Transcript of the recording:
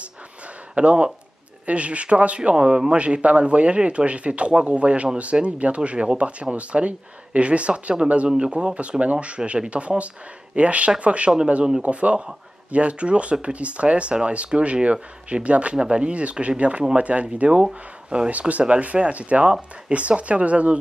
Alors, je te rassure, moi j'ai pas mal voyagé, toi j'ai fait 3 gros voyages en Océanie, bientôt je vais repartir en Australie, et je vais sortir de ma zone de confort parce que maintenant j'habite en France, et à chaque fois que je sors de ma zone de confort, il y a toujours ce petit stress. Alors est-ce que j'ai bien pris ma valise, est-ce que j'ai bien pris mon matériel vidéo, est-ce que ça va le faire, etc. Et sortir de sa